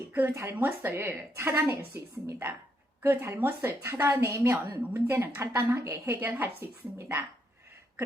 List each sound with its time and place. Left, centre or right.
0.3 s a woman's voice: right